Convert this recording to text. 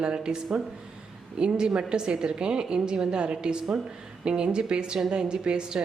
அரை டீஸ்பூன். இஞ்சி மட்டும் சேர்த்துருக்கேன். இஞ்சி வந்து அரை டீஸ்பூன். நீங்கள் இஞ்சி பேஸ்ட் இருந்தால் இஞ்சி பேஸ்ட்டு.